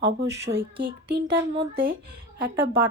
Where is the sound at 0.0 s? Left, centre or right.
Right.